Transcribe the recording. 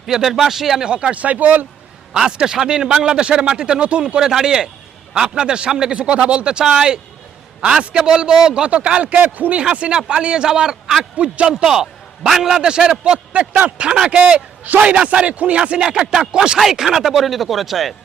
প্রিয় দেশবাসী, আমি হকার সাইফুল আজকে স্বাধীন বাংলাদেশের মাটিতে নতুন করে দাঁড়িয়ে আপনাদের সামনে কিছু কথা বলতে চাই। আজকে বলবো, গতকালকে খুনি হাসিনা পালিয়ে যাওয়ার আগ পর্যন্ত বাংলাদেশের প্রত্যেকটা থানাকে স্বৈরাচারী খুনি হাসিনা এক একটা কসাই খানাতে পরিণত করেছে।